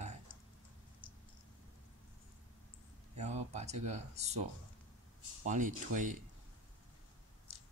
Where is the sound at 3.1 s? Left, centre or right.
Centre.